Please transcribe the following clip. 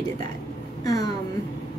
Did that.